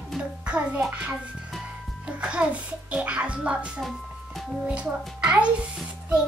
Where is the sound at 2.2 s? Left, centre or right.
Centre.